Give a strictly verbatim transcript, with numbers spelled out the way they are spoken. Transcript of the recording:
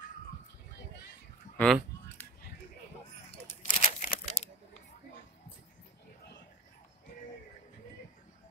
Hmm?